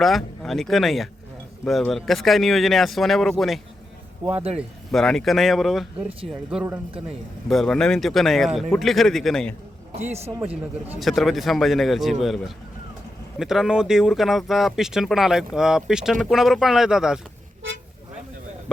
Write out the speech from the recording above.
आणि कन्हैया. बरं बरं कसं काय नियोजन आहे आज? सोन्याबरोबर कोण आहे? वादळे. बरं, आणि कन्हैया बरोबर? घरची गाडी गरुड आणि कन्हैया. बरं बरं नवीन तो कन्हैया घेतला. कुठली खरेदी कन्हैया? ती संभाजीनगरची. छत्रपती संभाजीनगरची. बरं बरं मित्रांनो, देऊरकरांचा पिस्टन पण आलाय. पिस्टन कोणाबरोबर पाळणार आहे दादा आज?